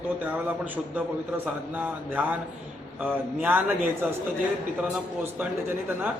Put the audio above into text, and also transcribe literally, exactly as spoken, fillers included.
त्यावेळेला आपण शुद्ध पवित्र साधना, ध्यान, अ, ज्ञान घ्यायचं असतं, जे पितरांना पोचतं आणि त्याच्याने त्यांना.